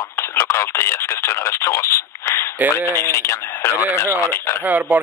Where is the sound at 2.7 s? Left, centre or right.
Left.